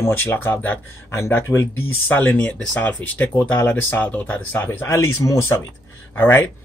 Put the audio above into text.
Much lack of that, and that will desalinate the saltfish, take out all of the salt out of the saltfish, at least most of it. All right.